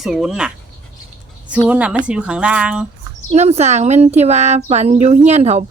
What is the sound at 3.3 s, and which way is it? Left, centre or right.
Speech, right.